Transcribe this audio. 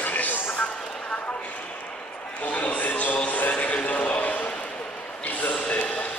です。僕の成長を支えてくれたのは、いつだって。